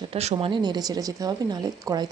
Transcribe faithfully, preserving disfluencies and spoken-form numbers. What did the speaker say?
সমানে নেড়ে চেড়ে যেতে হবে, নাহলে কড়াই।